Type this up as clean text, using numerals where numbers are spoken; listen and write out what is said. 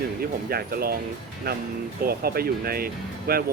หนึ่งที่ผมอยากจะลองนำตัวเข้าไปอยู่ในแวดวง